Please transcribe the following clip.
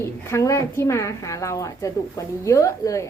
ครั้งแรกที่มาหาเราอ่ะจะดุกว่านี้เยอะเลย